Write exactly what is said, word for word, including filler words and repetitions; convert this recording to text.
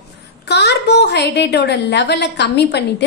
கார்போஹைட்ரேட்டோட லெவலை கம்மி பண்ணிட்டு.